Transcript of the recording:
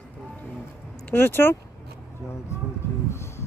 Że co?